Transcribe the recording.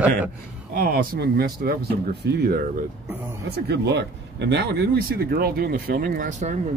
Oh, someone messed it up with some graffiti there, but that's a good look. And that one, didn't we see the girl doing the filming last time?